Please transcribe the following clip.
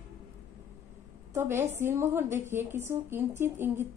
তবে সিলমোহর দেখে কিছু কিঞ্চিত ইঙ্গিত।